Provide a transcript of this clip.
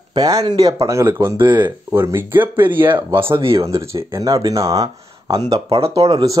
Pan India படங்களுக்கு வந்து ஒரு மிகப்பெரிய வசதி வந்துருச்சு. என்ன அப்படின்னா, அந்த படத்தோட ரிசல்ட்.